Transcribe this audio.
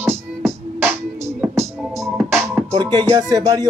Porque ya hace varios